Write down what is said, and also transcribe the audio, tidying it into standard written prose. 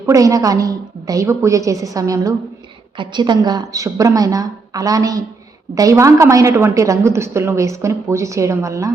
ఎప్పుడైనా కానీ దైవ పూజ చేసే సమయంలో ఖచ్చితంగా శుభ్రమైన అలానే దైవాంకమైనటువంటి రంగు దుస్తులను వేసుకొని పూజ చేయడం వలన.